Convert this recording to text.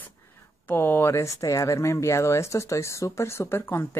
Por haberme enviado esto. Estoy súper, súper contenta.